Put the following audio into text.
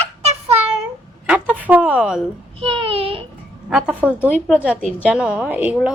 আতা ফল। হ্যাঁ। আতা ফল দুই প্রজাতির জানো? এগুলো।